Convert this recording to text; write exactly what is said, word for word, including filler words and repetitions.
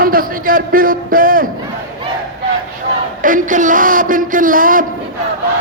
সন্ত্রাসীদের বিরুদ্ধে ইনকিলাব, ইনকিলাব।